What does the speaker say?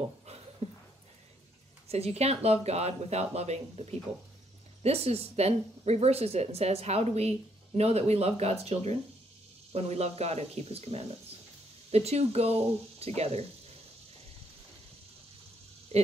It says you can't love God without loving the people. This is then reverses it and says, how do we know that we love God's children? When we love God and keep his commandments. The two go together.